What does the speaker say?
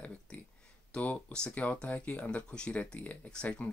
व्यक्ति, तो उससे क्या होता है कि अंदर खुशी रहती है, एक्साइटमेंट।